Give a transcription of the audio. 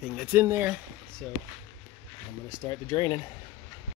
Thing that's in there. So I'm going to start the draining.